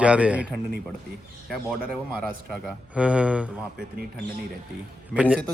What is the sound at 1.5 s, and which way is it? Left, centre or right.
A man's voice, centre.